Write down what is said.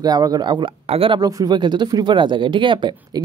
अगर आप लोग फ्री फायर खेलते हो तो फ्री फायर आ जाएगा, ठीक है। यहाँ पे।